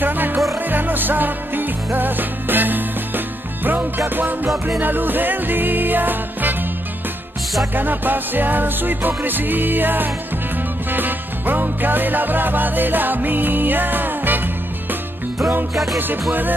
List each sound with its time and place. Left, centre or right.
0.0 s music: right
4.1 s music: right
7.7 s music: right
15.7 s music: centre
16.0 s music: right